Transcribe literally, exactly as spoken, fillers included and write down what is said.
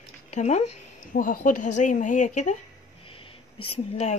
تمام. وهاخدها زي ما هي كده، بسم الله.